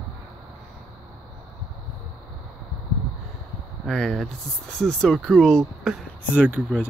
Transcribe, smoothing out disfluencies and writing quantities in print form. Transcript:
Alright, this is so cool. This is so cool.